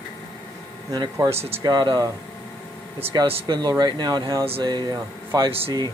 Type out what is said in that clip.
And then of course it's got a spindle right now. It has a 5C.